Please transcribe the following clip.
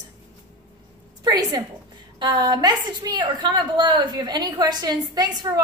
It's pretty simple. Message me or comment below if you have any questions. Thanks for watching.